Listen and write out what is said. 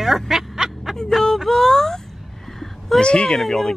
Dobo? Is he going to be able to